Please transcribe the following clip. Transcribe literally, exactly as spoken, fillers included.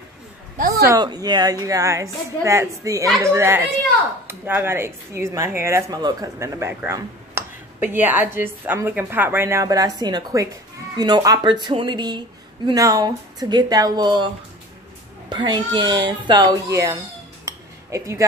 That look like So, yeah, you guys, that definitely. that's the end of Stop doing the that. video. Y'all gotta excuse my hair. That's my little cousin in the background. But yeah, I just, I'm looking pop right now, but I seen a quick, you know, opportunity, you know, to get that little prank in. So, yeah. If you guys